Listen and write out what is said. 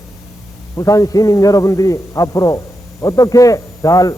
부산 시민 여러분들이 앞으로 어떻게 잘